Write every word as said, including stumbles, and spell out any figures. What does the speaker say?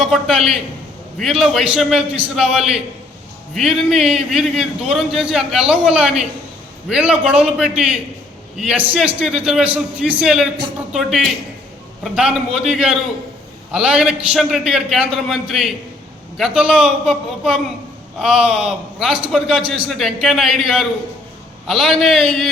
కొట్టాలి, వీరిలో వైషమ్యాలు తీసుకురావాలి, వీరిని వీరికి దూరం చేసి ఎలవలా అని వీళ్ళ గొడవలు పెట్టి ఈ SC ST reservation తీసేయాలని కుట్రతోటి ప్రధాని మోదీ గారు, అలాగనే కిషన్ రెడ్డి గారు కేంద్ర మంత్రి, గతంలో ఉప ఉప ఆ, రాష్ట్రపతిగా చేసినట్టు వెంకయ్య నాయుడు గారు, అలాగనే ఈ.